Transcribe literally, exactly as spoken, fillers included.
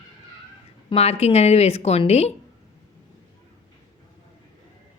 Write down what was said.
Marking అనేది వేసుకోండి.